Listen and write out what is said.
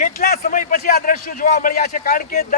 કેટલા સમય પછી આ દ્રશ્યો જોવા મળ્યા છે, કારણ કે.